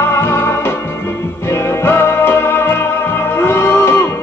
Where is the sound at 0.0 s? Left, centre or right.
Left.